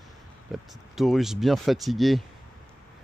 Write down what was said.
La petite Taurus bien fatiguée.